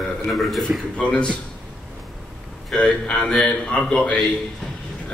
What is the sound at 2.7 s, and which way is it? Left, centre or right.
A man's voice, centre.